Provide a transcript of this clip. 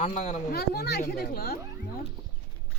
মোর মন আইসে দেখলো।